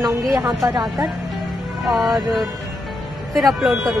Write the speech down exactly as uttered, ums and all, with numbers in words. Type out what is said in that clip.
बनाऊंगी यहाँ पर आकर और फिर अपलोड करूँगी।